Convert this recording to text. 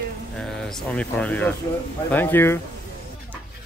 It's only 4 lira. Thank you.